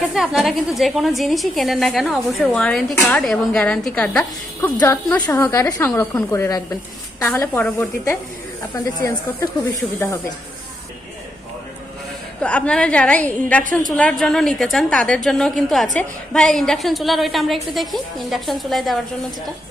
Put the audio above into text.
ক্ষেত্রে আপনারা কিন্তু যে কোনো জিনিসই কেনেন না কেন অবশ্যই ওয়ারেন্টি কার্ড এবং গ্যারান্টি কার্ডটা খুব যত্ন সহকারে সংরক্ষণ করে রাখবেন, তাহলে পরবর্তীতে আপনাদের চেঞ্জ করতে খুবই সুবিধা হবে। তো আপনারা যারা ইন্ডাকশন চুলার জন্য নিতে চান তাদের জন্য কিন্তু আছে। ভাই, ইন্ডাকশন চুলার ওইটা আমরা একটু দেখি, ইন্ডাকশন চুলায় দেওয়ার জন্য যেটা।